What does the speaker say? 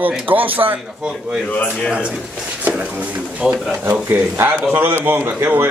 Cosa. Otra. Ok. Ah, estos son los de Monga, qué bueno.